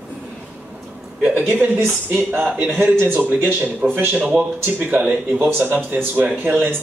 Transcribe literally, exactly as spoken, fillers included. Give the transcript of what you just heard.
Yeah, Given this uh, inheritance obligation, professional work typically involves circumstances where careless.